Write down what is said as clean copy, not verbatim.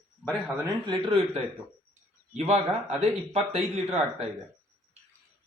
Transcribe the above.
ಬರೀ 18 ಲೀಟರ್ ಇರ್ತಾ ಇತ್ತು. ಇವಾಗ ಅದೇ 25 ಲೀಟರ್ ಆಗ್ತಾ ಇದೆ.